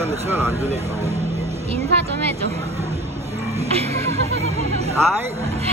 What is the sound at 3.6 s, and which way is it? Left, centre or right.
Music, centre.